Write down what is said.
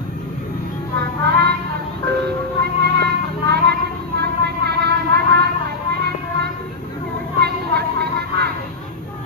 Laporan pemimpin upacara kepada pembina upacara bahwa upacara telah selesai dilaksanakan.